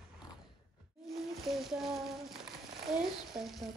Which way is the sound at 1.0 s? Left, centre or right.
Centre.